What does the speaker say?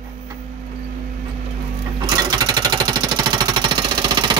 (no speech)